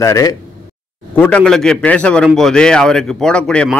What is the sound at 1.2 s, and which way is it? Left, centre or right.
Speech, centre.